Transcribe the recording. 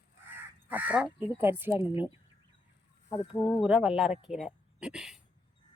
அப்புறம் இது கரிசலாங்கண்ணி, அது பூரா வல்லாரக்கீரை.